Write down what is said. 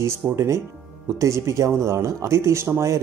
G സ്പോട്ടിനെ ഉത്തേജിപ്പിക്കാവുന്നതാണ്. അതിതീക്ഷ്ണമായ.